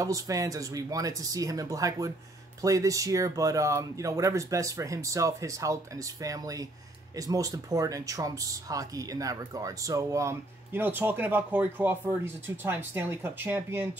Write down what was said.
Devils fans, as we wanted to see him in Blackwood play this year. But, you know, whatever's best for himself, his health, and his family is most important and trumps hockey in that regard. So, you know, talking about Corey Crawford, he's a two-time Stanley Cup champion,